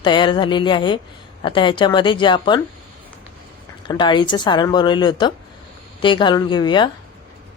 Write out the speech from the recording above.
तयार झालेली आहे. आता ह्याच्यामध्ये जे आपण डाळीचं सारण बनवलं होतं ते घालून घेऊया.